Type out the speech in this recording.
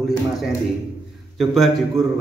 cm. Coba diukur.